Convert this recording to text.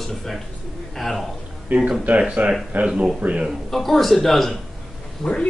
In effect at all. Income Tax Act has no preamble. Of course it doesn't. Where are you?